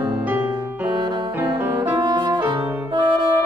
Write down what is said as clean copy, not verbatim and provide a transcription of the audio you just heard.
(no speech)